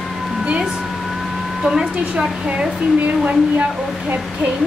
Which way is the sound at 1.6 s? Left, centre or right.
Centre.